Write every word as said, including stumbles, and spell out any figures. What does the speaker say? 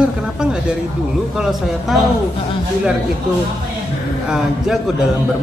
Kenapa nggak dari dulu kalau saya tahu Pilar itu uh, jago dalam.